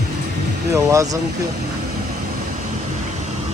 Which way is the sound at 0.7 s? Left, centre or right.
Centre.